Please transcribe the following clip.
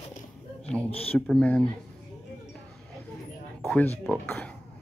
There's an old Superman quiz book.